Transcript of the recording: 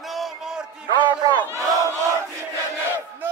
No more. No more.